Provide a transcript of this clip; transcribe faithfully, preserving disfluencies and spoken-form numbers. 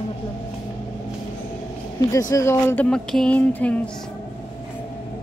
मतलब this is all the McCain things.